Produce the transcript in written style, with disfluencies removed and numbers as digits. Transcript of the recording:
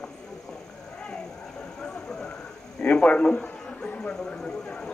ఏం పాటను?